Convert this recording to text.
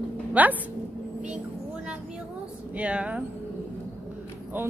Was? Wegen Coronavirus? Ja. Und